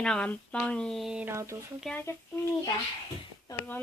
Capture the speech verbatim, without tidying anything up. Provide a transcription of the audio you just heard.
안방이라도 소개하겠습니다. 이건.